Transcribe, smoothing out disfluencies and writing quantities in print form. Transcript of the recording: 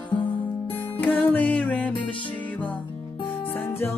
ခန်းလေးရဲမမရှိပါစံကြော။